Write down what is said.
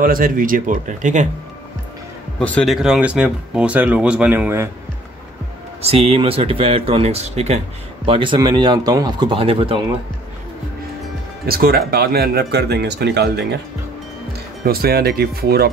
वाला शायद VGA port है, ठीक है। दोस्तों देख रहे होंगे इसमें बहुत सारे लोगोज बने हुए हैं, CE certified electronics, ठीक है। बाकी सब मैं नहीं जानता हूँ, आपको बाद में बताऊँगा। इसको बाद में अनरैप कर देंगे, इसको निकाल देंगे। दोस्तों यहाँ देखिए 4।